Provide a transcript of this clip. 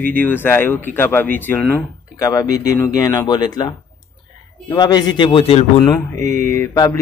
Videyo sa yo ki kapab itil nou, ki kapab ede nou genyen nan bòlèt la. Nou pap ezite pote l pou nou e pa bliye.